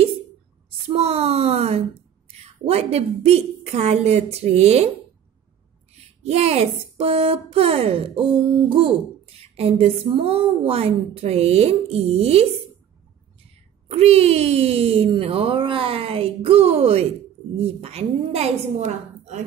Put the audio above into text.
Small. What the big color train? Yes, purple, ungu. And the small one train is green. Alright, good. Ni pandai semua orang.